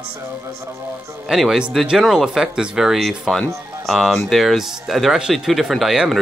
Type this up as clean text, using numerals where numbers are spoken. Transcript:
Anyways, the general effect is very fun. There are actually two different diameters.